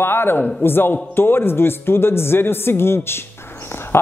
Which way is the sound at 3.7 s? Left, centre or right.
Left.